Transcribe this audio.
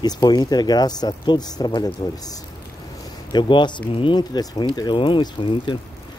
Expointer é graças a todos os trabalhadores. Eu gosto muito da Expointer, eu amo a Expointer.